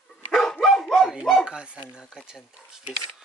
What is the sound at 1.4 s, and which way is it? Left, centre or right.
Speech, centre.